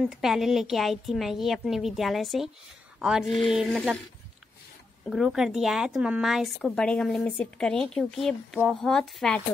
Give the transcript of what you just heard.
पहले लेके आई थी मैं ये अपने विद्यालय से, और ये मतलब ग्रो कर दिया है। तो मम्मा इसको बड़े गमले में शिफ्ट करें क्योंकि ये बहुत फैट हो।